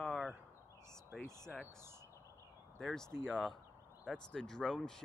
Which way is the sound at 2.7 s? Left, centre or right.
Centre.